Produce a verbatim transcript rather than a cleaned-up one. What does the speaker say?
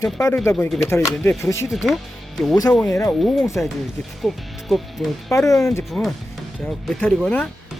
좀 빠르다 보니까 메탈이 되는데 브러쉬도 이렇게 오사공이 아니라 오오공 사이즈 이렇게 두껍 두껍 빠른 제품은 자, 메탈이거나.